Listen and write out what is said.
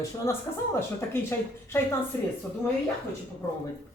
Що вона сказала, що такий шайтан средство. Думаю, я хочу попробувати.